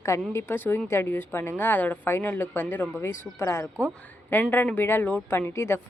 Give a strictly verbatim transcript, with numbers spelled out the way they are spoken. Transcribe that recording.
கண்டிப்பாக chewing thread use பண்ணுங்கள். அதோட ஃபைனல் லுக் வந்து ரொம்பவே சூப்பராக இருக்கும். ரெண்டு ரெண்டு பீடாக லோட் பண்ணிவிட்டு இதை.